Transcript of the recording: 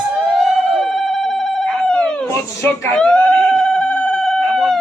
কাতল মৎস্য কাটে এমন।